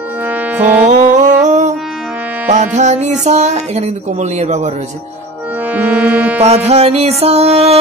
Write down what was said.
খো পাধা নিসা, এখানে কিন্তু কোমল নিয়ের ব্যবহার রয়েছে। পাধা নিসা।